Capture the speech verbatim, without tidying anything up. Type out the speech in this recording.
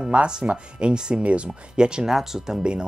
Máxima em si mesmo. E a Chinatsu também não.